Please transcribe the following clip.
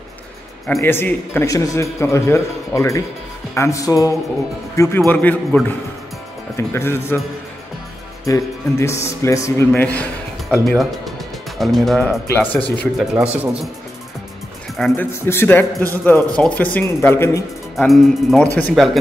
And AC connection is here already, and so POP work is good. I think that is in this place you will make almirah glasses, you fit the glasses also. And this, you see that this is the south facing balcony and north facing balcony.